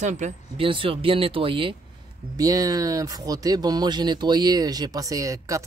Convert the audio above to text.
Simple, hein. Bien sûr, bien nettoyé, bien frotté. Bon, moi j'ai nettoyé, j'ai passé 4.